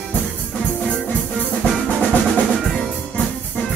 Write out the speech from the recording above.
(no speech)